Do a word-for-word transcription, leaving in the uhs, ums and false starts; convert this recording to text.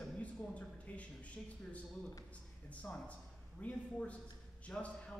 A musical interpretation of Shakespeare's soliloquies and sonnets reinforces just how